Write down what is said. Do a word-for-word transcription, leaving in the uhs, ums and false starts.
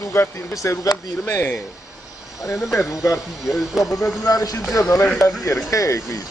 Un cartiere, questo è un cantiere, me. Ma non è un cartiere, è proprio per una recinzione, non è un cantiere, che è questo?